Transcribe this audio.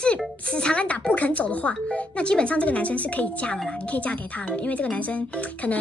是死缠烂打不肯走的话，那基本上这个男生是可以嫁了啦，你可以嫁给他了，因为这个男生可能。